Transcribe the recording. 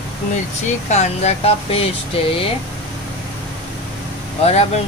मिर्ची कांदा का पेस्ट है ये। और अब।